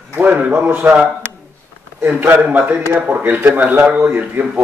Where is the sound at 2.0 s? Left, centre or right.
Right.